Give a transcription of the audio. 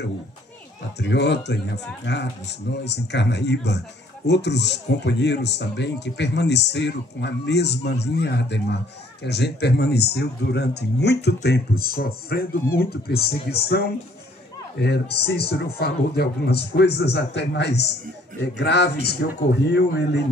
O Patriota em Afogados, nós em Carnaíba, outros companheiros também que permaneceram com a mesma linha, Ademar, que a gente permaneceu durante muito tempo, sofrendo muita perseguição. Cícero falou de algumas coisas até mais graves que ocorriam, ele